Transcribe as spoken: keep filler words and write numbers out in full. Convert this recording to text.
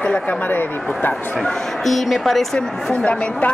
De la Cámara de Diputados. Sí. Y me parece fundamental.